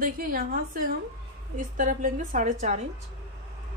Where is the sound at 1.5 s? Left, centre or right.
Right.